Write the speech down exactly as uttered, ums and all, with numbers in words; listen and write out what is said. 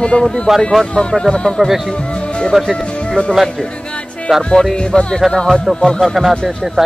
মোটামুটি বাড়িঘর সংখ্যা, জনসংখ্যা বেশি, এবার সেগুলো তো লাগছে। তারপরে এবার যেখানে হয়তো কলকারখানা আছে সে।